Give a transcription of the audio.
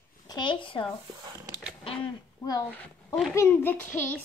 Okay, so, and we'll open the case.